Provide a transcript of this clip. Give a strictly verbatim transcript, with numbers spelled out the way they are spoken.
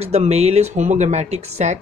The male is homogametic sex.